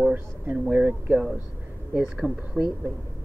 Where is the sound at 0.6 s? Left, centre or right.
Right.